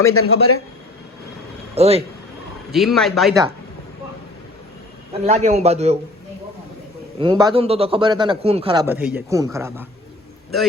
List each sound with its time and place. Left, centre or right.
0.2 s a man's voice: left
1.7 s a man's voice: centre
2.7 s a man's voice: centre
5.1 s a man's voice: right
7.2 s a man's voice: centre